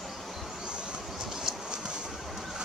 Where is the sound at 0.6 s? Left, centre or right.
Centre.